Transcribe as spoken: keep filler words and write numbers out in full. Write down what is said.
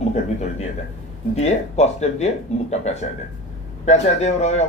মুখের ভিতরে দিয়ে দেয়, দিয়ে কস্টেপ দিয়ে মুখটা পেঁচায় দেয়। পেঁচায় দিয়ে ওরা ওই।